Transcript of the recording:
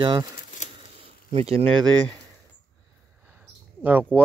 Ya me llené de agua.